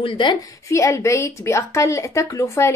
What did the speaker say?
الولدان في البيت بأقل تكلفة.